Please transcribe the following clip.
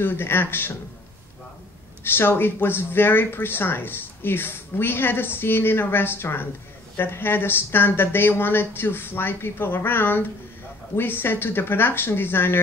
The action. So it was very precise. If we had a scene in a restaurant that had a stunt that they wanted to fly people around, we said to the production designer,